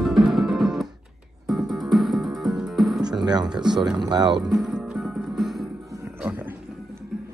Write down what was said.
Turn down because it's so damn loud. Okay.